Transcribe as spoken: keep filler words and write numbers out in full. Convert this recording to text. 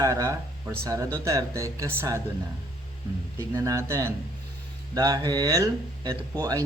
Sara or Sara Duterte, kasado na. Hmm, tignan natin. Dahil ito po ay